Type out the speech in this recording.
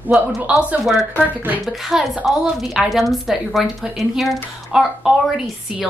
What would also work perfectly, because all of the items that you're going to put in here are already sealed.